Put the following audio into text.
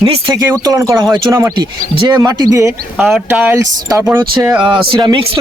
নিচ থেকে উত্তোলন করা হয় চুনামাটি, যে মাটি দিয়ে টাইলস, তারপর হচ্ছে সিরামিক্স।